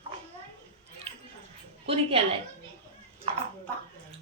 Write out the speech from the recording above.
कुणी केलाय?